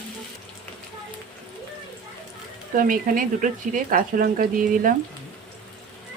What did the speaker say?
তো আমি এখানে দুটো চিড়ে কাঁচা লঙ্কা দিয়ে দিলাম।